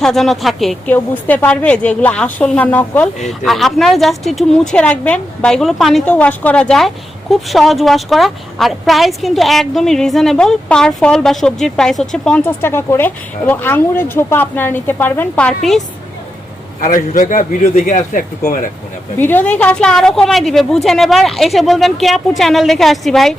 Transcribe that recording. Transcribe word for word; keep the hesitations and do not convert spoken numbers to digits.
সাজানো থাকে, কেউ বুঝতে পারবে যে এগুলো আসল না নকল? আর আপনারা জাস্ট একটু মুছে রাখবেন বা এগুলো পানিতেও ওয়াশ করা যায়, খুব সহজ ওয়াশ করা। আর প্রাইস কিন্তু একদমই রিজনেবল। পার ফল বা সবজির প্রাইস হচ্ছে পঞ্চাশ টাকা করে। এবং আঙুরের ঝোপা আপনারা নিতে পারবেন পার পিস আড়াইশো টাকা। ভিডিও দেখে আসলে একটু কমে রাখবেন আপনার। ভিডিও দেখে আসলে আরো কমাই দিবে, বুঝেন। এবার এসে বলবেন কে আপু চ্যানেল দেখে আসছি ভাই।